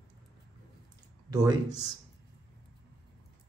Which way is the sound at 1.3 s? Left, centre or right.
Centre.